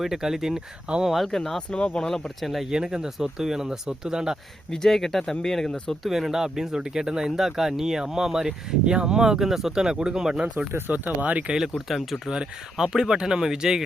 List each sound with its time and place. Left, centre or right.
0.0 s speech: centre
1.3 s speech: centre
2.4 s speech: centre
2.6 s speech: centre
4.7 s speech: centre
6.1 s speech: centre
10.7 s speech: right
10.9 s speech: right
12.7 s speech: centre